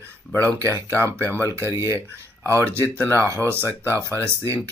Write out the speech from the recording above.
बड़ों के अहकाम पे अमल करिए और जितना हो सकता फ़लस्तीन।